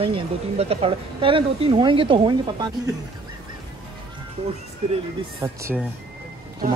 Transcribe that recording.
नहीं है, 2-3 बच्चा पढ़ कह रहे हैं, 2-3 होंगे तो होंगे, पता नहीं। अच्छा।